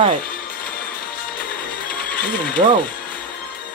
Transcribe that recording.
Look at him go.